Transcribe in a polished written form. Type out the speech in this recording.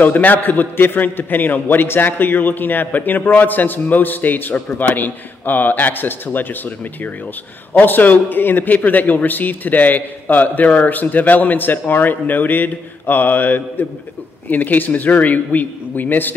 So the map could look different depending on what exactly you're looking at, but in a broad sense, most states are providing access to legislative materials. Also, in the paper that you'll receive today, there are some developments that aren't noted. In the case of Missouri, we missed